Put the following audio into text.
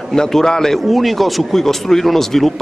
Naturale unico su cui costruire uno sviluppo.